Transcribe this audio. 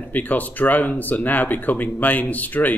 Because drones are now becoming mainstream.